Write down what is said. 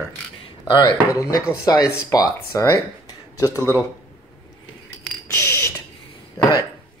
All right, little nickel-sized spots, all right? Just a little. All right.